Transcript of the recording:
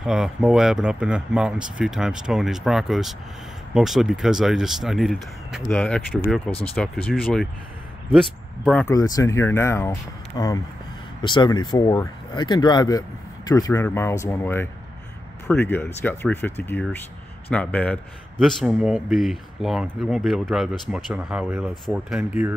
Moab and up in the mountains a few times towing these Broncos, mostly because I needed the extra vehicles and stuff, because usually this Bronco that's in here now, the 74, I can drive it 200 or 300 miles one way pretty good. It's got 350 gears. It's not bad. This one won't be long. It won't be able to drive this much on the highway. It'll have 410 gears.